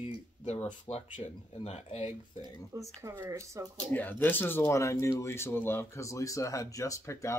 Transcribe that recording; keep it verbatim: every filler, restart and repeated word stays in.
The reflection in that egg thing. This cover is so cool. Yeah, this is the one I knew Lisa would love because Lisa had just picked out.